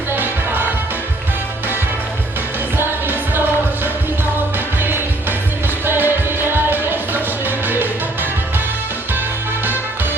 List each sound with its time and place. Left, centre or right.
2.7 s music: right
5.8 s music: right